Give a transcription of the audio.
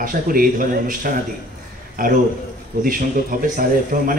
আশা করি এই ধরনের অনুষ্ঠানাদি আরও অধিক সংখ্যক হবে। স্যারের প্রমাণে।